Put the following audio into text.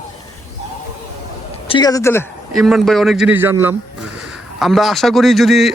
ঠিক আছে, তাহলে ইমরান ভাই অনেক জিনিস জানলাম। আমরা আশা করি যদি